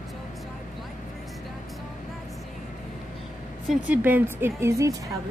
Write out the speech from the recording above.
Since it bends, it is a tablet.